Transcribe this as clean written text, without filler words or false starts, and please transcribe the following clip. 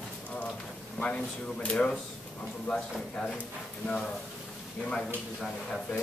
My name is Hugo Medeiros. I'm from Blackstone Academy, and me and my group designed a cafe.